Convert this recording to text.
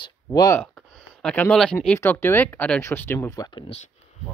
work. Like, I'm not letting Ethdog do it. I don't trust him with weapons.